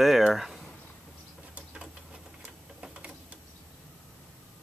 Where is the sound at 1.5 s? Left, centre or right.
Centre.